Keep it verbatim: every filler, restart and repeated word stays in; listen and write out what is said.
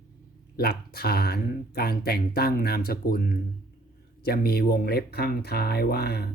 หลักฐานการแต่งตั้งนามสกุล จะมีวงเล็บข้างท้ายว่า